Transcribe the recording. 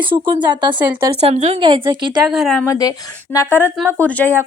सुकून जात असेल तर समजून घ्यायचं की त्या घरामध्ये नकारात्मक ऊर्जा ह्या.